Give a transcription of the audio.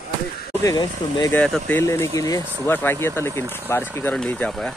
Okay guys, तो मैं गया था तेल लेने के लिए, सुबह ट्राई किया था लेकिन बारिश के कारण नहीं जा पाया।